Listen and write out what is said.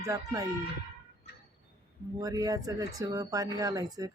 जात नाही. वर यायचं गच्चीवर पाणी घालायचं.